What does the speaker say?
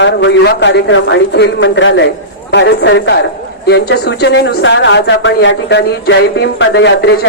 व युवा कार्यक्रम आणि खेल मंत्रालय, भारत सरकार यांच्या सूचनेनुसार आज आपण या ठिकाणी जय भीम पदयात्रेच्या.